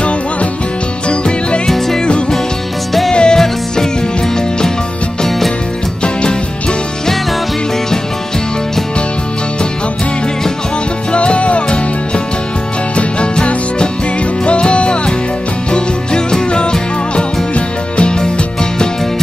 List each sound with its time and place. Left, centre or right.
1.0 s music: left
3.1 s music: left
11.1 s music: left
12.9 s music: left
17.6 s music: left